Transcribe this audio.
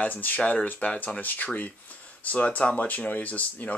And shatter his bats on his tree. So that's how much, you know, he's just, you know,